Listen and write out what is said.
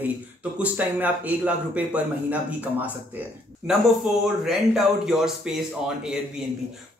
तो कुछ टाइम में आप 1 लाख रुपए पर महीना भी कमा सकते हैं। Number 4, rent out your space on Airbnb.